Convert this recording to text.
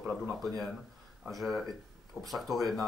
Opravdu naplněn a že i obsah toho jednání.